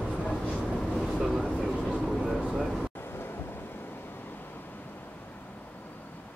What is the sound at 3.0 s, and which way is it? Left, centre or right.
Vehicle, left.